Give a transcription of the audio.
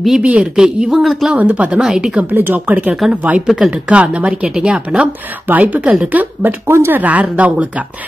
BBA இருக்கு. இவங்களுக்குலாம் வந்து பார்த்தோம்னா ஐடி கம்பெனில ஜாப் கிடைக்கிறதுக்கான வாய்ப்புகள் இருக்கா அந்த மாதிரி கேட்டீங்க அப்படின்னா வாய்ப்புகள் இருக்கு. பட் கொஞ்சம் ரேர் தான் உங்களுக்கு.